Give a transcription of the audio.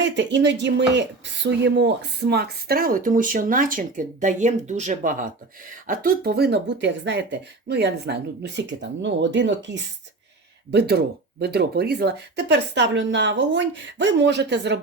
Знаєте, іноді ми псуємо смак страви, тому що начинки даємо дуже багато. А тут повинно бути, як знаєте, ну я не знаю, ну скільки там, ну один окіст бедро порізала. Тепер ставлю на вогонь. Ви можете зробити.